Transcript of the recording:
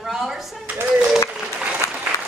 Rollerson. Hey.